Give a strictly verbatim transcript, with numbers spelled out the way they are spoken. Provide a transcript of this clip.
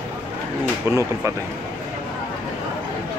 Uh, penuh tempat ni.